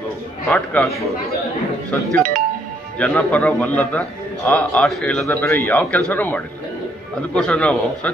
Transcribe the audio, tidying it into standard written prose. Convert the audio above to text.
ನಾಟಕ ಆಗ್ಬೋದು, ಸತ್ಯ ಜನಪರವಲ್ಲದ ಆ ಆಶಯ ಇಲ್ಲದ ಬೇರೆ ಯಾವ ಕೆಲಸನೂ ಮಾಡಿಲ್ಲ. ಅದಕ್ಕೋಸ್ಕರ ನಾವು.